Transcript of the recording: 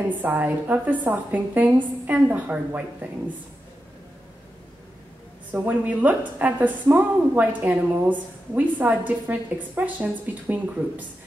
Inside of the soft pink things and the hard white things. So when we looked at the small white animals, we saw different expressions between groups.